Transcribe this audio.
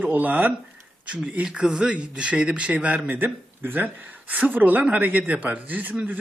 Olan, çünkü ilk hızı düşeyde bir şey vermedim. Güzel. Sıfır olan hareket yapar. Cismin